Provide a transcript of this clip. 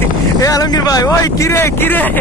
এ আলমগীর ভাই, ওই কিরে কিরে।